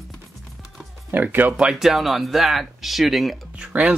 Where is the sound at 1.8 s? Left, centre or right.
Centre.